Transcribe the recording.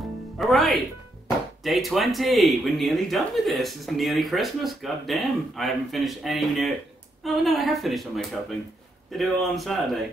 All right, day 20. We're nearly done with this. It's nearly Christmas. God damn. I haven't finished any new... Oh no, I have finished all my shopping. Did it all on Saturday.